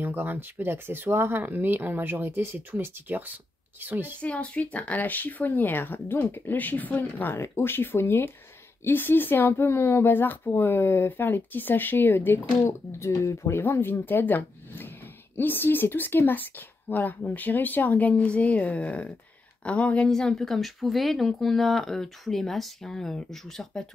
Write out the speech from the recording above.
Encore un petit peu d'accessoires, mais en majorité, c'est tous mes stickers qui sont ici. C'est ensuite à la chiffonnière. Donc, au chiffonnier. Ici, c'est un peu mon bazar pour faire les petits sachets déco pour les ventes Vinted. Ici, c'est tout ce qui est masque. Voilà, donc j'ai réussi à organiser, à réorganiser un peu comme je pouvais. Donc, on a tous les masques, hein, je vous sors pas tout.